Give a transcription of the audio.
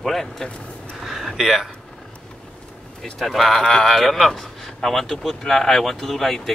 Volente. Yeah. Is that I don't know. I want to do like the